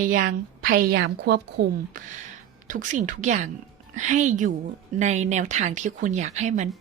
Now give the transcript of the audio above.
ยายามควบคุม ทุกสิ่งทุกอย่างให้อยู่ในแนวทางที่คุณอยากให้มัน